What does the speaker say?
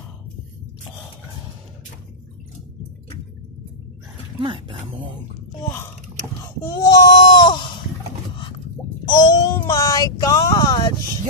ไม่ปลามง Whoa! Oh my gosh!